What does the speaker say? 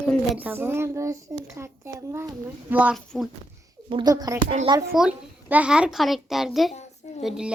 Bedava. Senin böyle karakterin var mı? Var, full. Burada karakterler full ve her karakterde ödüller.